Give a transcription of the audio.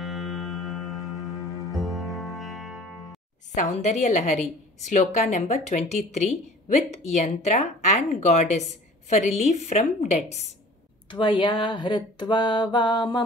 Soundarya Lahari, Sloka number 23 with Yantra and Goddess for relief from debts. Tvaya hritva vama.